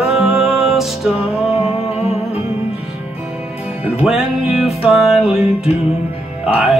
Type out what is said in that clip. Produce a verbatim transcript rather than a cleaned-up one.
The stars. And when you finally do, I.